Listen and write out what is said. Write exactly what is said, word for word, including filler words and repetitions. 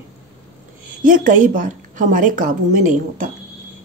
यह कई बार हमारे काबू में नहीं होता।